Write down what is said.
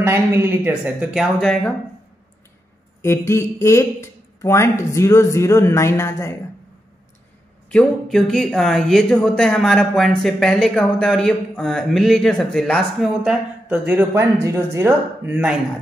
9 millilitres है तो क्या हो जाएगा, 88.009 आ जाएगा। क्यों? क्योंकि ये जो होता है हमारा पॉइंट से पहले का होता है और ये मिलीलीटर सबसे लास्ट में होता है, तो 0.009 आ।